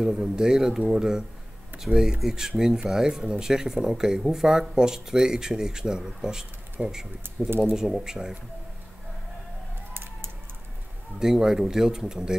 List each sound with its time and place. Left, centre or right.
0.0 s speech: centre
7.2 s speech: right
7.9 s speech: centre
11.1 s speech: centre